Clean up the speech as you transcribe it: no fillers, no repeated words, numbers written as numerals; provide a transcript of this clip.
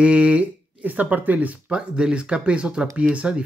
Esta parte del escape es otra pieza.